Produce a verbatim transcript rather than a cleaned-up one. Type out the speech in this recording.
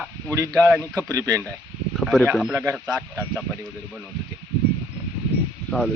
उडीद डाळ आणि खपरी पेंड आहे. आणि खपरी पेंड. आपला घरचा आट्टा, चपाती वगैरे बनवतो ते. चालेल.